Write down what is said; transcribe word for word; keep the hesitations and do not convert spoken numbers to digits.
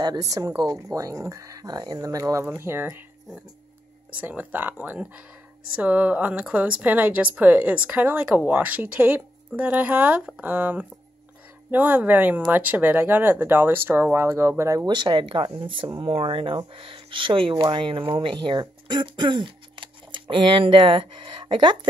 Added some gold bling uh, in the middle of them here. Same with that one. So on the clothespin, I just put, it's kind of like a washi tape that I have. Um, I don't have very much of it. I got it at the dollar store a while ago, but I wish I had gotten some more, and I'll show you why in a moment here. And uh, I got